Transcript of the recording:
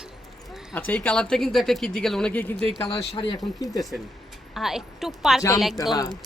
আচ্ছা, এই কালারটা কিন্তু একটা ক্রিটিক্যাল, অনেকেই কিন্তু এই কালারের শাড়ি এখন কিনতেছেন। একটু পার্পল একদম।